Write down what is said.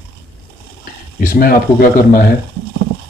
इसमें आपको क्या करना है,